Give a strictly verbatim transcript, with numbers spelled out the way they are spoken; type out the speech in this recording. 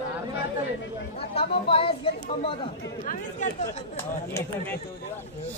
तमो बायस घेत.